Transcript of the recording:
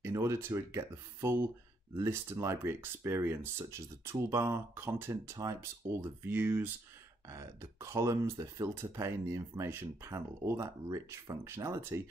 In order to get the full list and library experience, such as the toolbar, content types, all the views, the columns, the filter pane, the information panel, all that rich functionality,